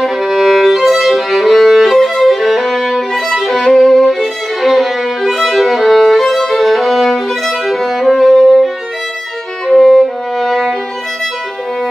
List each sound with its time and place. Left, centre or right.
0.0 s violin: centre
9.7 s music: centre